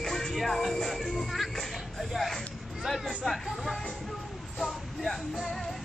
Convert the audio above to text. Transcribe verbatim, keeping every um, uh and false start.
Yeah. Okay. Side to side. Come on. Yeah.